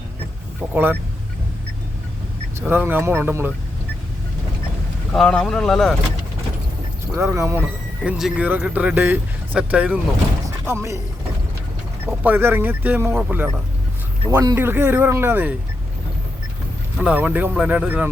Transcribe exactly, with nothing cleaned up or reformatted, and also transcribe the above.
പൊക്കോളാൻ. ചുരം ഇറങ്ങാൻ പോണുണ്ട് നമ്മള്. കാണാൻ പറ്റണല്ലേ? ചുരം ഇറങ്ങാൻ പോണ്. എഞ്ചിൻ ഗിയറൊക്കെ ഇട്ട് റെഡി സെറ്റായി നിന്നോ. അമ്മേ, ഇപ്പൊ പകുതി ഇറങ്ങി എത്തി കഴിയുമ്പോൾ കുഴപ്പമില്ല ചേട്ടാ. വണ്ടികൾ കയറി വരണില്ലേ? കണ്ടാ, വണ്ടി കംപ്ലൈന്റ് ആയിട്ട് നിൽക്കണ.